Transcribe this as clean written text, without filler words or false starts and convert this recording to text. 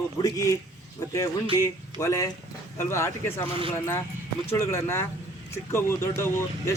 ಬುಡುಗಿ ಮತ್ತು ಹುಂಡಿ, ಒಲೆ ಅಲ್ವಾ, ಆಟಿಕೆ ಸಾಮಾನುಗಳನ್ನು, ಮುಚ್ಚಳಗಳನ್ನು, ಚಿಕ್ಕವು ದೊಡ್ಡವು.